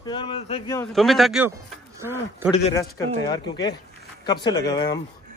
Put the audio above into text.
यार मैं थक गया हूँ। तुम भी थक गए हो? थोड़ी देर रेस्ट करते हैं यार, क्योंकि कब से लगे हुए हैं हम।